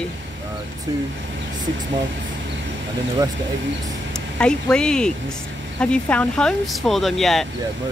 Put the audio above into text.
2, 6 months, and then the rest are 8 weeks. 8 weeks? Have you found homes for them yet? Yeah,